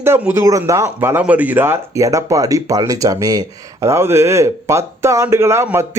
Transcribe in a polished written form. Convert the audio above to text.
முதுகுடன் தான் வலம் வருகிறார் எடப்பாடி பழனிசாமி. அதாவது 10 ஆண்டுகளாக மத்திய